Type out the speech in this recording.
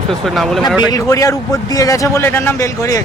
Expressway না বলে মানে বেলঘরিয়ার উপর দিয়ে গেছে বলে এটার নাম বেলঘরিয়া।